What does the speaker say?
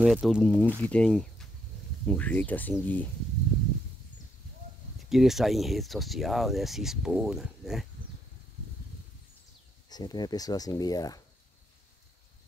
Não é todo mundo que tem um jeito assim de querer sair em rede social, né? Se expor, né? Sempre é uma pessoa assim meia.